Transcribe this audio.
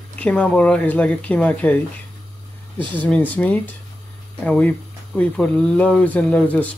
Keema Bora is like a keema cake. This is minced meat, and we put loads and loads of